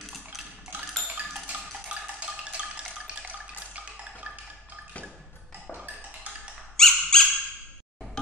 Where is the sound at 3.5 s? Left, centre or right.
Right.